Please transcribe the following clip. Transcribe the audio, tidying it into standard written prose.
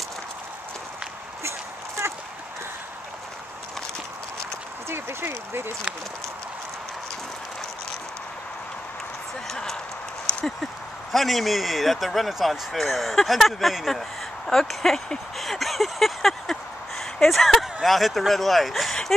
You take a picture of your videos moving. Honey mead at the Renaissance Fair, Pennsylvania. Okay. Now hit the red light.